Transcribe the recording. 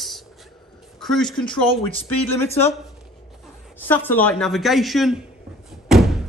Cruise control with speed limiter, satellite navigation.